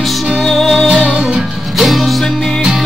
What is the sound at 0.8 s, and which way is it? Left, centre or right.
Music, centre.